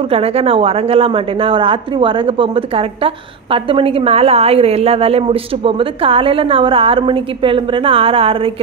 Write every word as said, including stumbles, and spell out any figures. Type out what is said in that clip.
கணக்காக நான் உறங்கலாம் மாட்டேன். நான் ராத்திரி உறங்க போகும்போது கரெக்டாக பத்து மணிக்கு மேலே ஆயிரும் எல்லா வேலையும் முடிச்சுட்டு போகும்போது. காலையில் நான் ஒரு ஆறு மணிக்கு இப்போ எழும்புறேன்னா ஆறு ஆறரைக்கு.